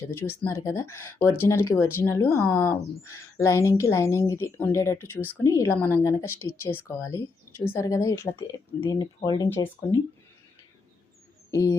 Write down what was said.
చూస్తున్నారు కదా, ఒరిజినల్కి original, లైనింగ్కి lining ఇది ఉండేటట్టు చూసుకుని ఇలా మనం కనుక స్టిచ్ చేసుకోవాలి. చూసారు కదా, ఇట్లా దీన్ని ఫోల్డింగ్ చేసుకుని ఈ.